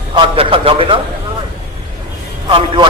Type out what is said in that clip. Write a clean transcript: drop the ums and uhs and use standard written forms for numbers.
আর দেখা যাবে না। আমি দোয়া।